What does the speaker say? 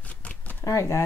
All right, guys.